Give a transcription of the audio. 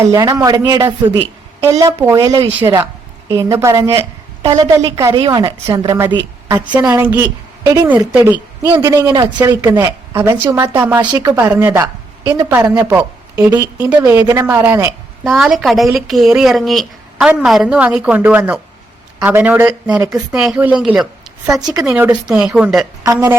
കല്യാണം മുടങ്ങിയടാ സുധി, എല്ലാം പോയല്ലോ ഈശ്വര എന്ന് പറഞ്ഞ് തലതല്ലി കരയുവാണ് ചന്ദ്രമതി. അച്ഛനാണെങ്കി എടി നിർത്തടി, നീ എന്തിനാ ഇങ്ങനെ ഒച്ച വെക്കുന്നേ, അവൻ ചുമ്മാ തമാശക്ക് പറഞ്ഞതാ എന്ന് പറഞ്ഞപ്പോ എടി നിന്റെ വേദന മാറാനെ 4 കടയിൽ കേറിയിറങ്ങി അവൻ മരുന്ന് വാങ്ങിക്കൊണ്ടുവന്നു. അവനോട് നിനക്ക് സ്നേഹമില്ലെങ്കിലും സച്ചിക്ക് നിന്നോട് സ്നേഹമുണ്ട്. അങ്ങനെ.